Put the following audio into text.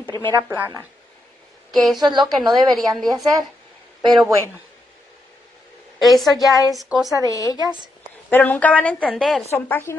Primera plana. Que eso es lo que no deberían de hacer. Pero bueno, eso ya es cosa de ellas. Pero nunca van a entender. Son páginas.